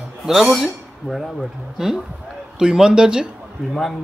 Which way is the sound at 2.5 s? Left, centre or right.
Centre.